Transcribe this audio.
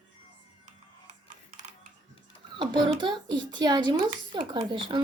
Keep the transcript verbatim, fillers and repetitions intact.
Baruta ihtiyacımız yok arkadaşlar.